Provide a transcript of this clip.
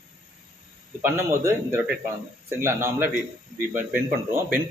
இது பண்ணும்போது இந்த ரொட்டேட் பண்ணணும், சரிங்களா? நார்மலாக இப்படி இப்படி பெண்ட் பண்ணுறோம். பெண்ட்.